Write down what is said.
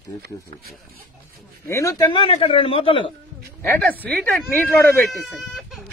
నేను తిన్నాను ఇక్కడ రెండు ముద్దలు. ఏటా స్వీట్ అంటే నీటిలో పెట్టేసాను.